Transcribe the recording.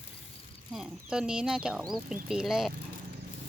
ต้นนี้น่าจะออกลูกเป็นปีแรก